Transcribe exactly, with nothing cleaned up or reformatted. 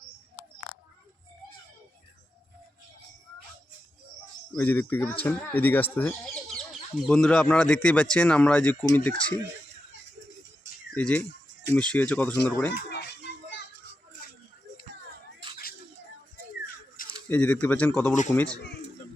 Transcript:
ওই যে দেখতে পাচ্ছেন এদিকে আসতেছে। বন্ধুরা, আপনারা দেখতেই পাচ্ছেন আমরা এই যে কুমির দেখছি। এই যে কুমির শুয়েছে কত সুন্দর করে। এই যে দেখতে পাচ্ছেন কত বড় কুমির।